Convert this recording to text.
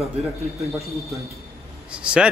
Verdadeiro é aquele que tá embaixo do tanque. Sério?